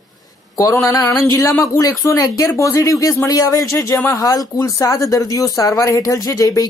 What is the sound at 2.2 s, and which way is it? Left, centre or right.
Speech, left.